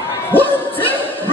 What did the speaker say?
1, 2.